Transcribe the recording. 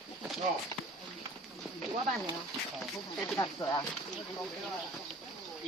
我办的哦，这个啊。